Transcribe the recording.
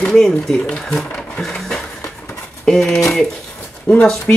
Complimenti. E una spilla.